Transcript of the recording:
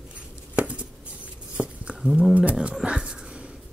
Come on down.